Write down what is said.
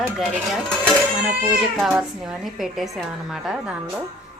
గరిక, మన పూజకు కావాల్సినవన్నీ పెట్టేసామన్నమాట దానిలో.